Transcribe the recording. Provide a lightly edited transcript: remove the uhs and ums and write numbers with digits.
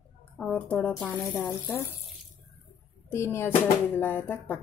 और थोड़ा पानी डालकर 3 या 4 विजलाए तक पका।